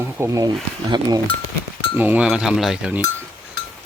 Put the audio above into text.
คงงงนะครับ งง งงว่ามาทำอะไรแถวนี้